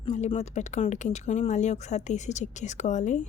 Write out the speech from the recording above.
మళ్ళీ మూత పెట్టుకొని ఉడికించుకొని మళ్ళీ ఒకసారి తీసి చెక్ చేసుకోవాలి.